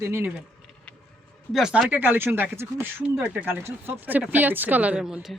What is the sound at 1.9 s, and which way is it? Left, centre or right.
Speech, right.